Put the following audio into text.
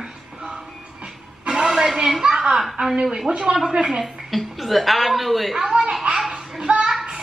No, Legend. Uh-uh. I knew it. What you want for Christmas? I knew it. I want an Xbox.